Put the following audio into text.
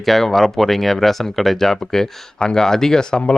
வரப்போகிறீங்க ration கடை ஜாப்புக்கு, அங்கே அதிக சம்பளம்.